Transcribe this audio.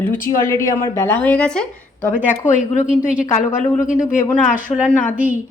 লুচি already আমার বেলা হয়ে গেছে। তবে দেখো এইগুলো কিন্তু, এই যে কালো কালোগুলো কিন্তু ভেবো না আরশোলার নাদি।